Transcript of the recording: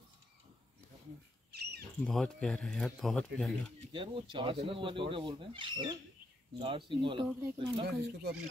बहुत प्यारा यार, बहुत प्यारा। यार वो चार सिंह वाले को क्या बोल रहे हैं? चार सिंह वाला।